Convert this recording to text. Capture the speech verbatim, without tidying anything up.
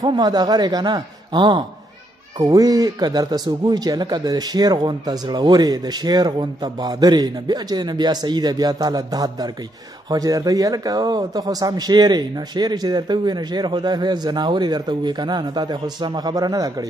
هم دغه که نه، ها کوي که درته څوک وایي چې هلکه د شیر غونته زړورې، د شیر غونته بادرې، نو بیا چې نه بیا صحیح ده، بیا تاله داد درکوي. خو چې درته وایي هلکه او ته خو سم شیر یې، نو شیر چې درته ووایي، نو شیر خو دا ځناورې درته ووایي که نه، نو تا ته خو سمه خبره نه ده کړې.